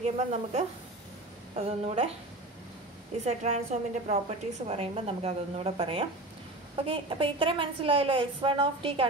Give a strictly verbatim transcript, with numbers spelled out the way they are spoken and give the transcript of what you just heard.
നമുക്ക് അതൊന്നുകൂടെ Z ട്രാൻസ്ഫോമിന്റെ properties പറയുമ്പോൾ നമുക്ക് അതൊന്നുകൂടെ പറയാം. ഓക്കെ, അപ്പോൾ ഇത്രയും മനസ്സിലായല്ലോ. X one of T.